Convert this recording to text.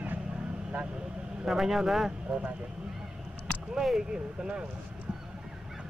ណាវាញ៉ាំតា មេគេទៅណា។